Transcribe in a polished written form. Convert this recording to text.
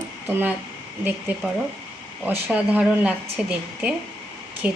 তোমরা দেখতে পারো, অসাধারণ লাগছে দেখতে।